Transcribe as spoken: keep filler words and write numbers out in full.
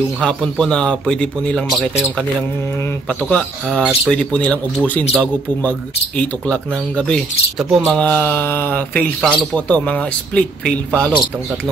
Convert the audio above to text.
Yung hapon po na pwede po nilang makita yung kanilang patuka at pwede po nilang ubusin bago po mag eight o'clock ng gabi. Ito po mga fail follow po to, mga split fail follow. Itong tatlong